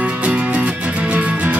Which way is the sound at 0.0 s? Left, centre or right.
Right.